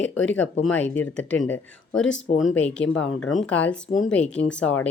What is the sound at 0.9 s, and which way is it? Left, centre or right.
Speech, centre.